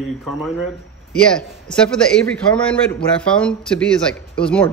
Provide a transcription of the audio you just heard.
Carmine Red? Yeah, except for the Avery Carmine Red, what I found to be is like, it was more